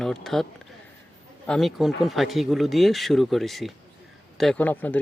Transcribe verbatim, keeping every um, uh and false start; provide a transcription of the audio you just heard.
অর্থাৎ আমি কোন কোন পাখিগুলো দিয়ে শুরু করেছি। তো এখন আপনাদের।